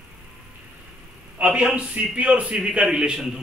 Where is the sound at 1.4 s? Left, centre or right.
Centre.